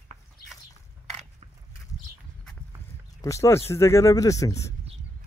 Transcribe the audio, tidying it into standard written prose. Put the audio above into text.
Kuşlar siz de gelebilirsiniz.